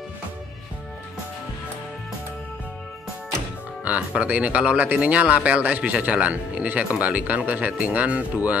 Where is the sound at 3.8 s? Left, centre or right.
Centre.